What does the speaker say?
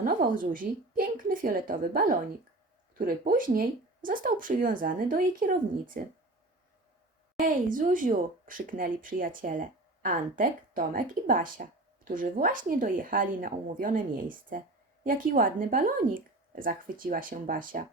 Zaproponował Zuzi piękny fioletowy balonik, który później został przywiązany do jej kierownicy. Ej, Zuziu! Krzyknęli przyjaciele Antek, Tomek i Basia, którzy właśnie dojechali na umówione miejsce. Jaki ładny balonik! Zachwyciła się Basia.